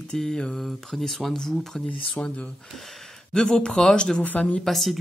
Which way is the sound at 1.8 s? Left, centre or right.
Left.